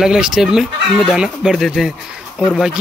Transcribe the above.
अलग अलग स्टेप में इनमें दाना भर देते हैं। और बाकी।